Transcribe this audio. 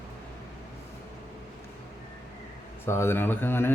സാധനങ്ങളൊക്കെ അങ്ങനെ.